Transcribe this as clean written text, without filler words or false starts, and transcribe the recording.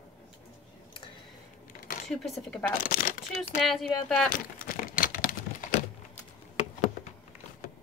Too specific about, too snazzy about that.